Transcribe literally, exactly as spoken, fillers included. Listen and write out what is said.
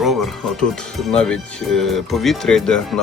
Ровер. Отут навіть е, повітря йде на.